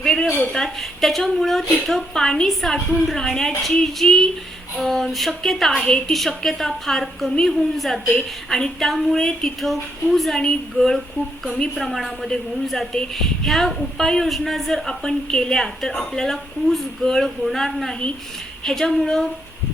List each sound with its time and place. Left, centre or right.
0.0 s a woman's voice: centre
5.7 s a woman's voice: centre
6.1 s a woman's voice: centre